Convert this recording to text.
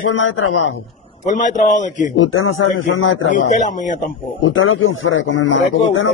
Forma de trabajo. ¿Forma de trabajo de quién? Usted no sabe mi forma de trabajo. Ni usted la mía tampoco. Usted lo que es un fresco, mi hermano. Porque usted no.